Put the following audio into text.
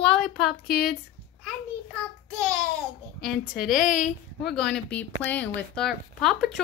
Wallipop Kids. Candy Pop Kid. And today we're going to be playing with our Paw Patrol.